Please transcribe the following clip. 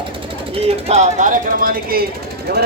ఈ యొక్క కార్యక్రమానికి ఎవరు.